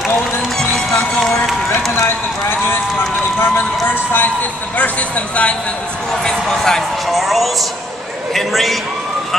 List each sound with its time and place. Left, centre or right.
0.6 s music: centre
1.9 s clip-clop: left
3.3 s a sound: left
4.7 s a man's voice: left
6.2 s speech: centre